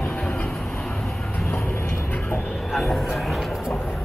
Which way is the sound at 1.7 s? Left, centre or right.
Left.